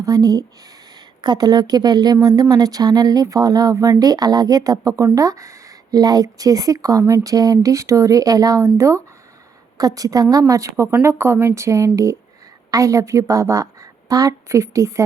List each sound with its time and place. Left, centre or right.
0.0 s speech: right
1.2 s a woman's voice: right